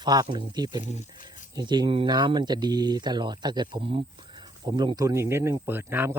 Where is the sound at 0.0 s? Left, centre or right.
Centre.